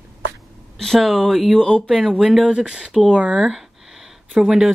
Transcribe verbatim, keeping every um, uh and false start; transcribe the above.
So you open Windows Explorer for Windows.